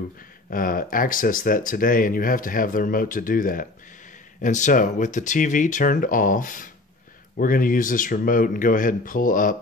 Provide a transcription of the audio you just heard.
access that today, and you have to have the remote to do that. And so with the TV turned off, we're going to use this remote and go ahead and pull up.